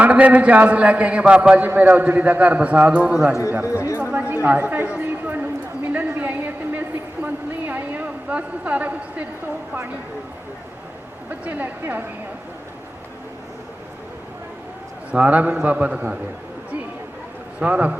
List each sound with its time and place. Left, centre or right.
0.0 s a man's voice: right
3.7 s a woman's voice: left
3.9 s a man's voice: right
5.9 s a sound: right
11.3 s a man's voice: right
15.1 s a man's voice: right
17.6 s a man's voice: centre